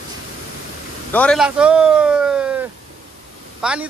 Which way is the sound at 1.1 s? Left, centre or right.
Centre.